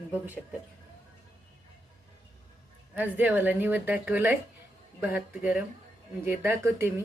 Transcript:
बघू शकतात, आज देवाला निवद दाखवलाय, भात गरम म्हणजे दाखवते मी.